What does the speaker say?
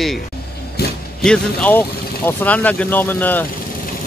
Hier sind auch auseinandergenommene.